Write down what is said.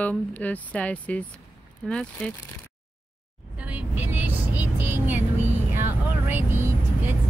Those sizes, and that's it. So we finished eating and we are all ready to go to